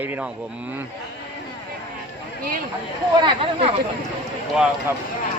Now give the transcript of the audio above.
พี่น้องผม ว่าครับ